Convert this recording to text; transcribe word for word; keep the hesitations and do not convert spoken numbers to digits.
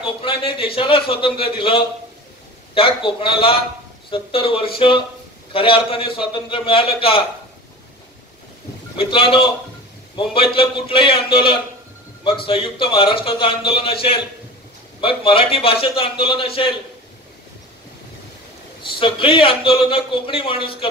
कोकणाने देशाला स्वातंत्र्य दिलं, त्या कोकणाला सत्तर वर्ष खऱ्या अर्थाने स्वातंत्र्य मिळालं का? मित्रांनो, मुंबईतलं कुठलंही आंदोलन, मग संयुक्त महाराष्ट्राचं आंदोलन असेल, मग मराठी भाषेचं आंदोलन असेल, सगळी आंदोलनं कोकणी माणूस करतो.